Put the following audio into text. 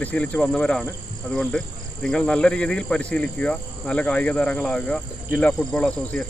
പരിശീലിച്ച് വന്നവരാണ്. അതുകൊണ്ട് നിങ്ങൾ നല്ല രീതിയിൽ പരിശീലിക്കുക, നല്ല കായിക താരങ്ങളാകുക. ജില്ലാ ഫുട്ബോൾ അസോസിയേഷൻ.